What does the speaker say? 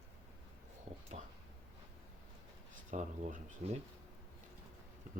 Хопа. Стару ложимо сюди.